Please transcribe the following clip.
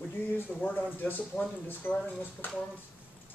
Would you use the word undisciplined in describing this performance?